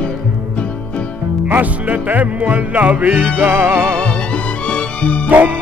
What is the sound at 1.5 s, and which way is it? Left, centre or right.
Music, right.